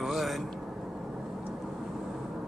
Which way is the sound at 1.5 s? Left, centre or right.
Centre.